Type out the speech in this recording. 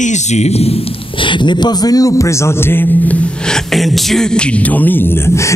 Jésus n'est pas venu nous présenter un Dieu qui domine.